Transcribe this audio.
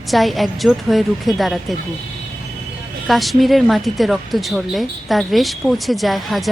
চাই একজোট হয়ে রুখে দাঁড়াতে। কাশ্মীরের মাটিতে রক্ত ঝরলে তার রেশ পৌঁছে যায় হাজার।